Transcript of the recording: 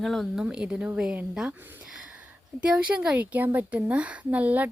ങ്ങളൊന്നും ഇതിനു വേണ്ട. അത്യാവശ്യം കഴിക്കാൻ പറ്റുന്ന നല്ല.